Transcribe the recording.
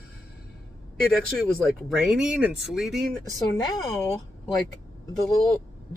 It actually was like raining and sleeting. So now, like the little